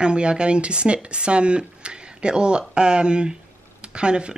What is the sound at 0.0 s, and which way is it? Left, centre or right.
Speech, right.